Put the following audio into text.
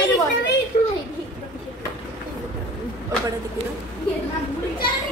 और बड़ा दिखेगा।